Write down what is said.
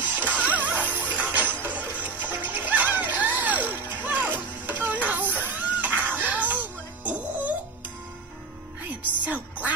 Whoa! Oh no! I am so glad.